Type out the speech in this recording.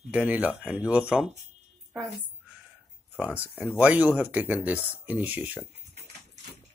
Daniela, and you are from? France. France. And why you have taken this initiation?